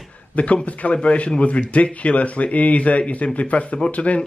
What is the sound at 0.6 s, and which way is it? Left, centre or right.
A man's voice, left.